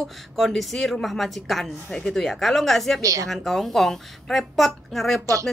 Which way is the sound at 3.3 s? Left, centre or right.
Centre.